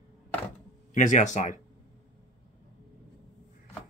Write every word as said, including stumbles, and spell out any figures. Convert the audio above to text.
And here's the other side.